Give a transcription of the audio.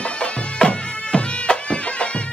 (no speech)